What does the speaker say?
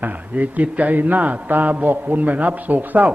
จิตใจหน้าตาบอกคุณไม่รับโศกเศร้า